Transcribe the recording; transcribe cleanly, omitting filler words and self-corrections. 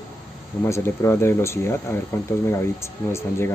Vamos a hacerle pruebas de velocidad a ver cuántos megabits nos están llegando.